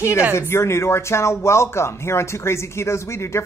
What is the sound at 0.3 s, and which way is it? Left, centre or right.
Speech, left.